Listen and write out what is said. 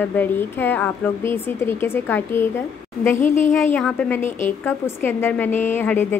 बारीक है, आप लोग भी इसी तरीके से काटिएगा। दही ली है यहाँ पे मैंने 1 कप, उसके अंदर मैंने हरे।